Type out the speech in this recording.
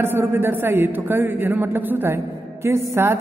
સ્વરૂપે દર્શાવીએ તો કયું, એનો મતલબ શું થાય કે 7.